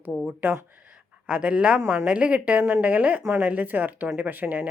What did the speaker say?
പോകും കേട്ടോ. അതെല്ലാം മണൽ കിട്ടുമെന്നുണ്ടെങ്കിൽ മണൽ ചേർത്തോണ്ടി. പക്ഷേ ഞാൻ